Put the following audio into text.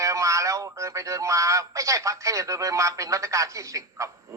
มาแล้วเดินไปเดินมาไม่ใช่พระเทพเดินไปมาเป็นรัชกาลที่10ครับ